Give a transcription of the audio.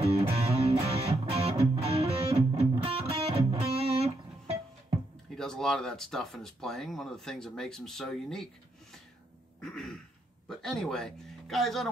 He does a lot of that stuff in his playing, one of the things that makes him so unique. But anyway, guys, I don't